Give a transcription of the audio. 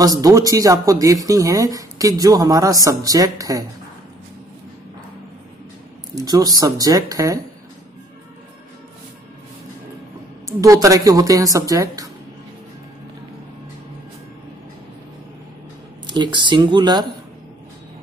बस दो चीज आपको देखनी है कि जो हमारा सब्जेक्ट है, जो सब्जेक्ट है, दो तरह के होते हैं सब्जेक्ट, एक सिंगुलर।